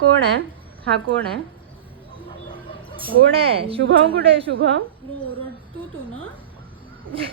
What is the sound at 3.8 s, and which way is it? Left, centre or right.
Speech, right.